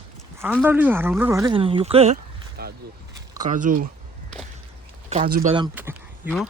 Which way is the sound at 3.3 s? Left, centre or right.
Right.